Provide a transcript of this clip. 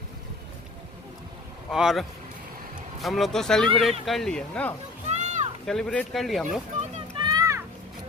और हम लोग तो सेलिब्रेट कर लिए ना, सेलिब्रेट कर लिए हम लोग।